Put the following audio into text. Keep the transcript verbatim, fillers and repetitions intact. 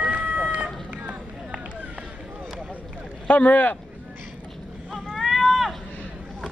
Hi, Maria.